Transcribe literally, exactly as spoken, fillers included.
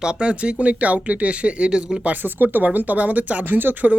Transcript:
তো আপনারা যে কোনো একটি আউটলেটে এসে এই ড্রেসগুলো পারচেস করতে পারবেন। তবে আমাদের চাঁদনি চক শোরুমে।